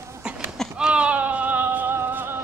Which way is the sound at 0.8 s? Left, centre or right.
Centre.